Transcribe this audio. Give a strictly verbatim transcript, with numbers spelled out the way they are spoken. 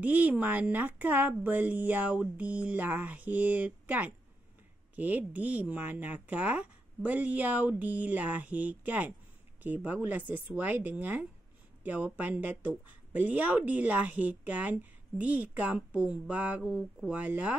Di manakah beliau dilahirkan? Okey, di manakah beliau dilahirkan? Okey, barulah sesuai dengan jawapan Datuk. Beliau dilahirkan di Kampung Baru Kuala.